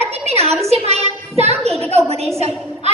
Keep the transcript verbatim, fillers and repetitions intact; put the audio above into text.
നടത്തിപ്പിനാവശ്യമായ സാങ്കേതിക ഉപദേശം.